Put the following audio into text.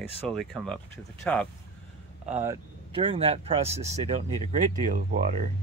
They slowly come up to the top. During that process, they don't need a great deal of water.